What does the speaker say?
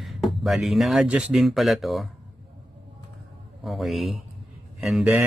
Bali, na-adjust din pala to. Okay. And then,